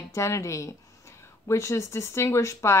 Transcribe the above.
Identity, which is distinguished by